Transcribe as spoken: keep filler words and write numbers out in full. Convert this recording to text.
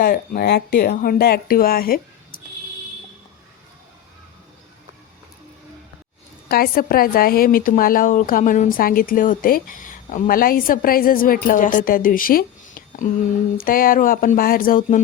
Active Honda Activa आहे. काय surprise आहे मी तुम्हाला ओळखा म्हणून सांगितले होते. मलाही सरप्राईजच भेटलं होतं त्या दिवशी. तयार हो, आपण बाहेर जाऊत म्हणून.